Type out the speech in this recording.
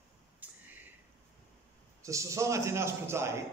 The society in us today.